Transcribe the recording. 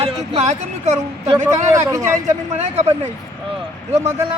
મારે કેમ નહીં કરવું? તમે તારા રાખી જાય જમીન, મને ખબર નહીં. એટલે મગનલાલ.